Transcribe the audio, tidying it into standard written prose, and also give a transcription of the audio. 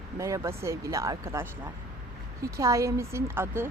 Merhaba sevgili arkadaşlar. Hikayemizin adı.